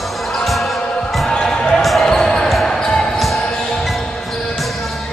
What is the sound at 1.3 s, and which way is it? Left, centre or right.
Basketball bounce, centre.